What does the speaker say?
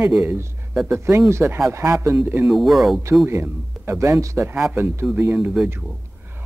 It is that the things that have happened in the world to him, events that happen to the individual,